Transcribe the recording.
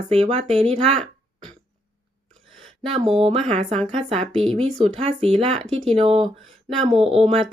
Tasseva tenidha. Namo mahāsaṅghassāpi visuddhasīladiṭṭhino. Namo